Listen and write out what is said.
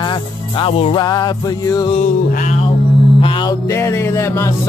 I will ride for you. How dare they let my son